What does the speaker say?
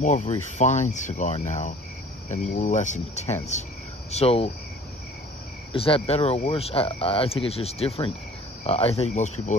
More of a refined cigar now and less intense. So is that better or worse? I think it's just different. I think most people